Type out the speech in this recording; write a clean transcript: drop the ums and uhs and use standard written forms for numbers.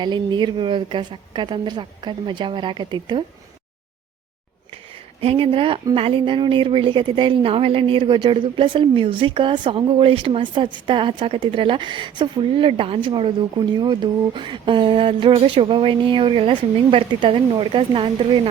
ಅಲ್ಲಿ ನೀರು ಬೀಳೋದಕ್ಕೆ ಸಖತ್ ಅಂದ್ರೆ ಸಖತ್ ಮಜಾ ಬರಾಕತ್ತಿತ್ತು. ಹೆಂಗಂದ್ರೆ ಮ್ಯಾಲಿಂದನೂ ನೀರು ಬೀಳ್ಲಿಕತ್ತಿದ್ದೆ, ಇಲ್ಲಿ ನಾವೆಲ್ಲ ನೀರು ಗೊಜ್ಜಾಡೋದು, ಪ್ಲಸ್ ಅಲ್ಲಿ ಮ್ಯೂಸಿಕ್ ಸಾಂಗುಗಳು ಎಷ್ಟು ಮಸ್ತ್ ಹಚ್ಚಾಕತ್ತಿದ್ರಲ್ಲ. So full dance ಮಾಡೋದು, ಕುಣಿಯೋದು. ಅದ್ರೊಳಗೆ ಶೋಭಾ ವೈನಿ ಅವ್ರಿಗೆಲ್ಲ ಸ್ವಿಮ್ಮಿಂಗ್ ಬರ್ತಿತ್ತು. ಅದನ್ನು ನೋಡ್ಕಸ್ ನಾನಂತೂ.